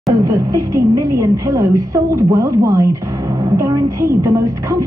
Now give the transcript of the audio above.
Over 50 million pillows sold worldwide. Guaranteed the most comfortable.